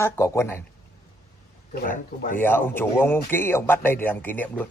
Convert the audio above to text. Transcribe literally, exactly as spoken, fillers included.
Của con này. Thì ông chủ ông, ông kỹ ông bắt đây để làm kỷ niệm luôn.